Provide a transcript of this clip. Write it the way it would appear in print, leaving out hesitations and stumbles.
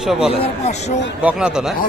বলে। 500। বকনা তো না?